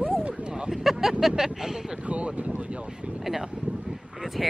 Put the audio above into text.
I think they're cool with their little yellow feet. I know. Like his hair.